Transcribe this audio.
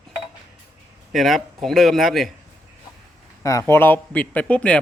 เนี่ยนะครับของเดิมนะครับนี่ พอเราบิดไปปุ๊บเนี่ย